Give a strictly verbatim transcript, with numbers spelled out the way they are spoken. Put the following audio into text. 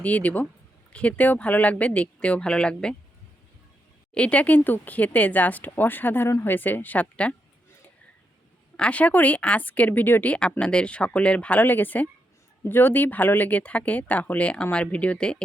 দিয়ে দিব। খেতেও ভালো লাগবে, দেখতেও ভালো লাগবে। এটা কিন্তু খেতে জাস্ট অসাধারণ হয়েছে স্বাদটা। আশা করি আজকের ভিডিওটি আপনাদের সকলের ভালো লেগেছে। যদি ভালো লেগে থাকে তাহলে আমার ভিডিওতে।